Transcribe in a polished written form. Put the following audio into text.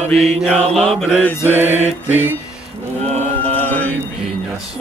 Viņa labredzēti, no laimiņas.